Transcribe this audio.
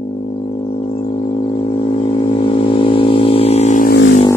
(no speech)